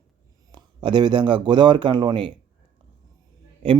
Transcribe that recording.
అదేవిధంగా గోదావరిఖనిలోని.